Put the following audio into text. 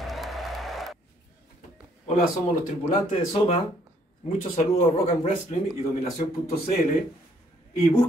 Hola, somos los tripulantes de Soma. Muchos saludos a Rock and Wrestling y Dominación.cl. Y busquen.